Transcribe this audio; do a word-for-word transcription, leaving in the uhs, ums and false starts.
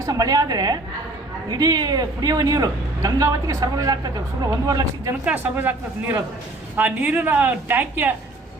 ಮಳೆ ಆದರೆ ಇಡೀ ಕುಡಿಯುವ ನೀರು ಗಂಗಾವತಿಗೆ ಸರಬರಾಜು ಆಗ್ತದೆ. ಸುಮಾರು ಒಂದೂವರೆ ಲಕ್ಷ ಜನಕ್ಕೆ ಸರಬರಾಜು ಆಗ್ತದೆ ನೀರದು. ಆ ನೀರಿನ ಟ್ಯಾಂಕಿಯ.